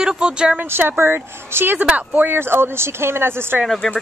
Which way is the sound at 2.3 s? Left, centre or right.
Right.